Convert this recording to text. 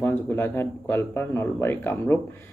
Golaghat, Goalpara, Nalbari, Kamrup.